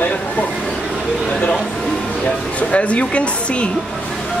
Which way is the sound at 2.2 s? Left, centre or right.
Left.